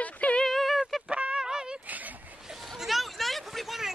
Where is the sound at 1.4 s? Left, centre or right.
Centre.